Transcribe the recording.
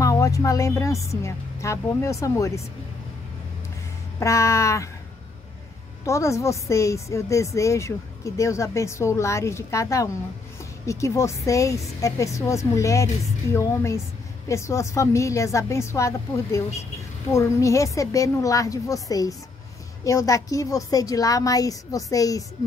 Ótima lembrancinha, tá bom, meus amores? Pra todas vocês, eu desejo que Deus abençoe os lares de cada uma. E que vocês, pessoas, mulheres e homens, pessoas, famílias abençoadas por Deus, por me receber no lar de vocês. Eu daqui, você de lá, mas vocês